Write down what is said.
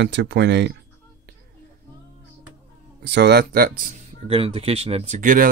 2.8. So that's a good indication that it's a good